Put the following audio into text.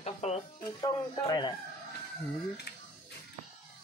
Couple. Untung. Keren.